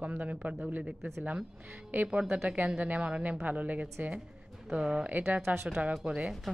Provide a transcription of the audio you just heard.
কম দামি পর্দাগুলি দেখতেছিলাম। এই পর্দাটা কেন জানি আমার অনেক ভালো লেগেছে। তো এটা 400 টাকা করে। তো।